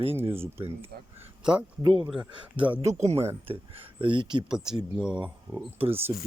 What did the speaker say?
Аварійної зупинки. Так. Так, добре. Да, документи, які потрібно при собі.